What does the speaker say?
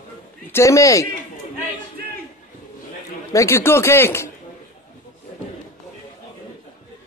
Jamie! Make a good kick!